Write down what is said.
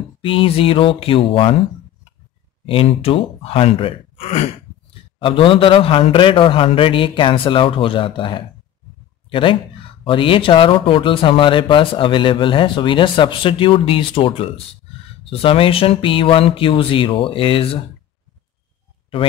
P0 Q1 into 100। अब दोनों तरफ 100 और 100 ये कैंसिल आउट हो जाता है, करेक्ट। और ये चारों टोटल्स हमारे पास अवेलेबल है। So we just substitute these totals. So summation P1 Q0 is